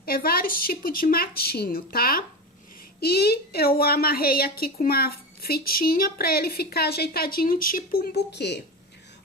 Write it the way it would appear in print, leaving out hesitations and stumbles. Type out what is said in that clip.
É vários tipos de matinho, tá? E eu amarrei aqui com uma fitinha pra ele ficar ajeitadinho, tipo um buquê.